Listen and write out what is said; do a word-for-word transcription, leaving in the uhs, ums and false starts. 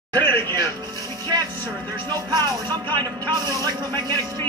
Hit it again. We can't, sir. There's no power. Some kind of counter-electromagnetic field.